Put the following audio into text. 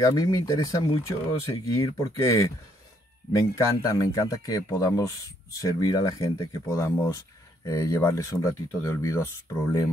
A mí me interesa mucho seguir porque me encanta que podamos servir a la gente, que podamos llevarles un ratito de olvido a sus problemas.